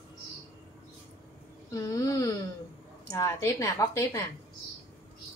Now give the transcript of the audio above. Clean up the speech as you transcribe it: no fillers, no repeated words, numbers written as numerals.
Rồi tiếp nè, bóc tiếp nè.